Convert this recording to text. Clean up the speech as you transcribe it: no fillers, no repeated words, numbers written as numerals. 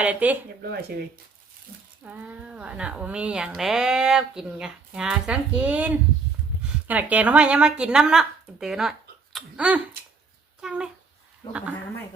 เลยติ เรียบร้อยเฉย ว้าวน่ะบ่มีหยังแล้วกินกะหาสังกิน ขนาดแกงหน่อไม้ยังมากินน้ำเนาะกินตือหน่อย อือ จังเลย ลงไปหาใหม่